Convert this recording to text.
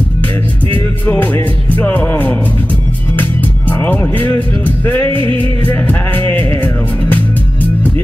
and still going strong. I'm here to say that I am.